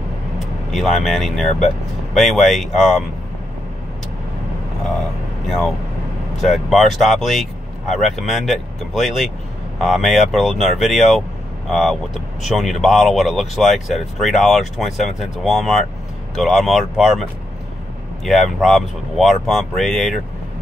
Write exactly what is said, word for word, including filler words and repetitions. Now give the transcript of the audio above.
Eli Manning there. But, but anyway, um, uh, you know, said bar stop leak. I recommend it completely. Uh, I may upload another video uh, with the showing you the bottle, what it looks like. Said it's three dollars and twenty-seven cents at Walmart. Go to automotive department. You're having problems with the water pump, radiator.